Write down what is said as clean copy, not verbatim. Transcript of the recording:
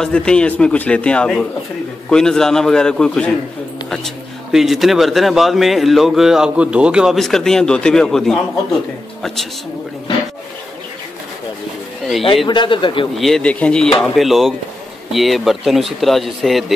देते हैं या इसमें कुछ लेते हैं आप? कोई नजराना वगैरह कोई कुछ नहीं? अच्छा, तो ये जितने बर्तन हैं बाद में लोग आपको धो के वापस करते हैं, धोते भी आप खुद ही? हम खुद धोते हैं। अच्छा, ये देखें जी, यहाँ पे लोग ये बर्तन उसी तरह जैसे।